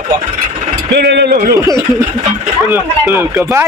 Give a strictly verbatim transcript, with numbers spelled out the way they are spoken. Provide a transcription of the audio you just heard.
Lho lho lho lho. Lho, lho,